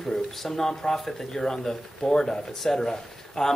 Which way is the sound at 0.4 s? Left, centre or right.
Centre.